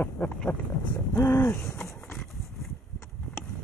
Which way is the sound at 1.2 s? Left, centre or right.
Left.